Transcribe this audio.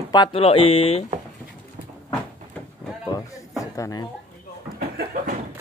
Empat lho i. Apa? Setane.